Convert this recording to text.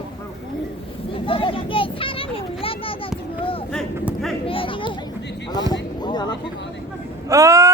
이거 여기 사람이 올라가가지고 그래가지고. 안 아파? 언니 안 아파? 아!